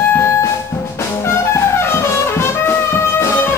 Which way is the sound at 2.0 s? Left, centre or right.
Left.